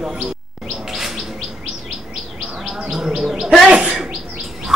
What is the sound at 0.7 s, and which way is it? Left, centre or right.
Bird, centre.